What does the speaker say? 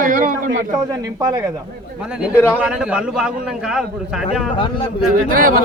8,000 నింపాలి కదా. నింపిరా? బళ్ళు బాగున్నాక ఇప్పుడు సాధ్యం.